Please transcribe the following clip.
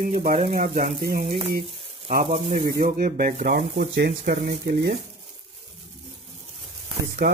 के बारे में आप जानते ही होंगे कि आप अपने वीडियो के बैकग्राउंड को चेंज करने के लिए इसका।